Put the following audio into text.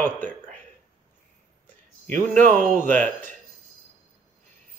Out there, you know that.